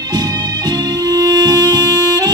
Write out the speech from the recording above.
(no speech)